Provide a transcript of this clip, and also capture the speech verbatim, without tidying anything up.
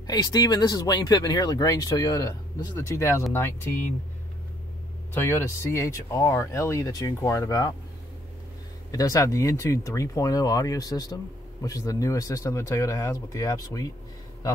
Hey Steven, this is Wayne Pittman here at LaGrange Toyota. This is the two thousand nineteen Toyota C H R L E that you inquired about. It does have the Entune three point oh audio system, which is the newest system that Toyota has with the app suite. It